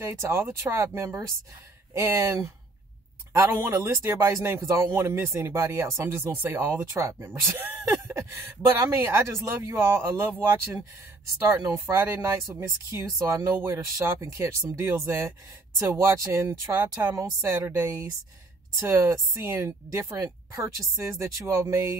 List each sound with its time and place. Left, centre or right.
0.0 s speech: right
8.7 s speech: right
17.1 s speech: right
17.8 s speech: right
18.8 s speech: right